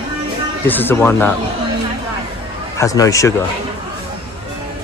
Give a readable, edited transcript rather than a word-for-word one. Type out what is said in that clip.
This is the one that has no sugar.